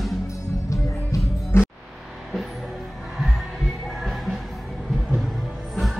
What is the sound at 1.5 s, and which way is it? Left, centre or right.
Music, left.